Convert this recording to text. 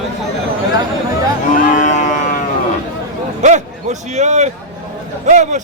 মসি।